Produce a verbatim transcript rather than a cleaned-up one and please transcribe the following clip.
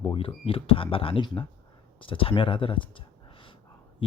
뭐 이렇게 말 안 해주나? 진짜 자멸하더라 진짜.